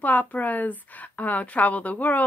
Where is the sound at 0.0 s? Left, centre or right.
Left.